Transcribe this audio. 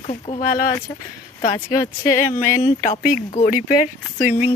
খুব খুব ভালো আছো। তো আজকে হচ্ছে মেন টপিক গরিবের সুইমিং।